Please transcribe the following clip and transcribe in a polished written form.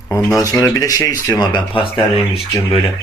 Ondan sonra bir de şey istiyorum abi, ben pastel rengi istiyorum böyle.